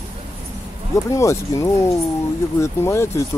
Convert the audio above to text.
Я понимаю, Сергей, ну, я говорю, это не моя территория.